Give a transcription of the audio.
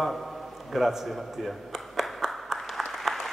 Grazie Mattia.